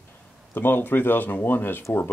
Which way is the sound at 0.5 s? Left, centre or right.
Left.